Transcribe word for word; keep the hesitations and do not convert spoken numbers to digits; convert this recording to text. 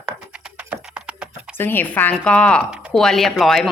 ซึ่งเห็ดฟางก็คั่วเรียบร้อย